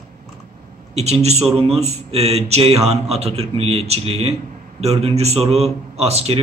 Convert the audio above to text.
İkinci sorumuz Ceyhan, Atatürk milliyetçiliği. Dördüncü soru askeri